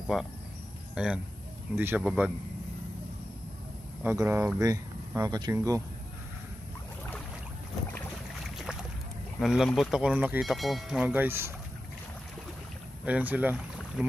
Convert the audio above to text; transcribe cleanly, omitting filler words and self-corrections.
Ayan, hindi siya babad. Ah, grabe mga kachinggo. Nanlambot ako nung nakita ko mga guys. Ayan sila.